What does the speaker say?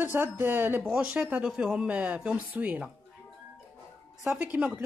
درت هاد les brochettes هادو فيهم السويله. صافي كيما قلت.